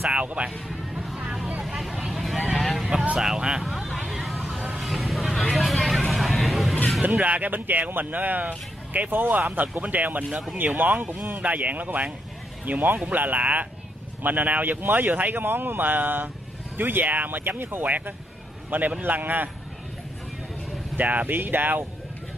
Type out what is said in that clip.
Xào các bạn, bắp xào ha. Tính ra cái Bến Tre của mình, cái phố ẩm thực của Bến Tre mình cũng nhiều món, cũng đa dạng lắm các bạn, nhiều món cũng là lạ. Mình nào giờ cũng mới vừa thấy cái món mà chuối già mà chấm với kho quẹt đó. Bên này bánh lăng ha, trà bí đao.